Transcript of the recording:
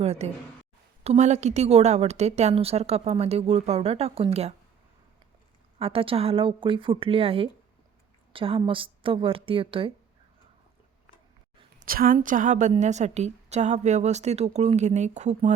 विरघळते. तुम्हाला किती गोड आवडते त्यानुसार कपामध्ये गूळ पावडर टाकून घ्या. आता चहाला उकळी फुटली आहे. चहा मस्त वरती येतोय. छान चहा बनण्यासाठी चहा व्यवस्थित उकळून घेणे खूप.